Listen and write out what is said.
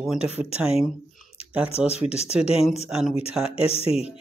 Wonderful time. That's us with the students and with her essay.